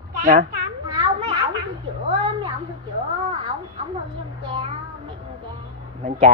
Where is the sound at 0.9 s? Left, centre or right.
Centre.